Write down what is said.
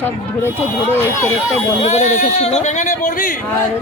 সব ধরেছে, ধরে এই পেরেকটাই বন্ধ করে রেখেছিল। আর।